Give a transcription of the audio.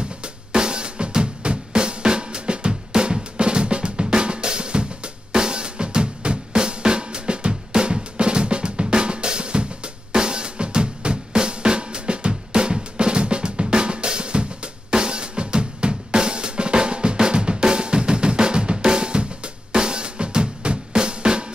(no speech)